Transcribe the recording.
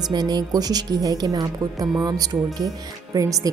मैंने कोशिश की है कि मैं आपको तमाम स्टोर के प्रिंट्स।